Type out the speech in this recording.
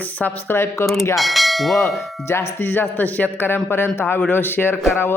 Subscribe करून घ्या व जास्तीत जास्त शेतकऱ्यांपर्यंत हा व्हिडिओ शेअर करावं.